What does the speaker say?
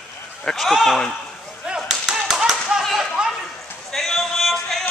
Extra point. Stay on, Mark, stay.